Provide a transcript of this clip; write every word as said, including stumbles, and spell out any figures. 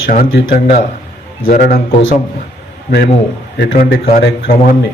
శాంతియుతంగా జరగడం కోసం మేము ఎటువంటి కార్యక్రమాన్ని.